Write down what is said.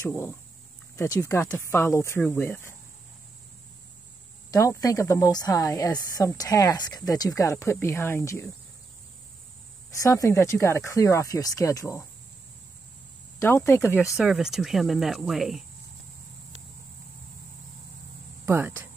That you've got to follow through with. Don't think of the Most High as some task that you've got to put behind you, something that you got to clear off your schedule. Don't think of your service to Him in that way. But